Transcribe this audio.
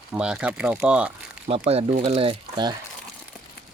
มาครับเราก็มาเปิดดูกันเลยนะ